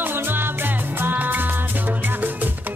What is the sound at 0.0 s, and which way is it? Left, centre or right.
Music, right.